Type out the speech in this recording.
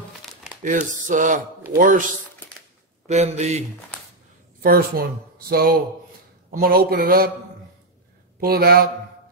is worse than the first one. So I'm going to open it up, pull it out.